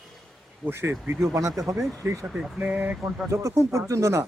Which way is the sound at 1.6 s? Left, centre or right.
Right.